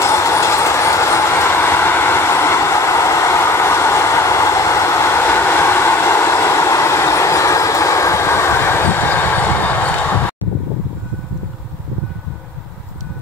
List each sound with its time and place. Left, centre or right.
0.0 s train: left